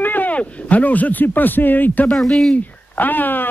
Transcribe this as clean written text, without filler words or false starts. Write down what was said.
Numéro. Alors, je ne suis pas chez Eric Tabarly. Ah,